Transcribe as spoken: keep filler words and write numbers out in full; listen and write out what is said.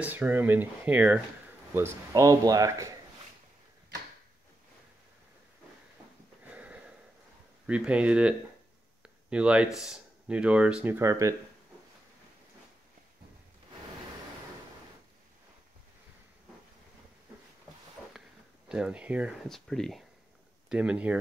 This room in here was all black. Repainted it. New lights, new doors, new carpet. Down here, it's pretty dim in here.